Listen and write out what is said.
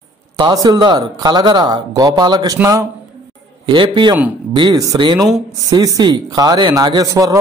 Tahsildar Kalagara Gopalakrishna, APM B Srinu, CC Kare Nageswararao.